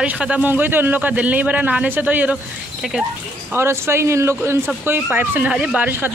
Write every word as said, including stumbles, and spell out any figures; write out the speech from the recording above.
बारिश ख़त्म हो गई तो इन लोग का दिल नहीं भरा नहाने से, तो ये लोग क्या कहते हैं और असफाई इन लोग इन सबको ही पाइप से नहा रही। बारिश ख़त्म।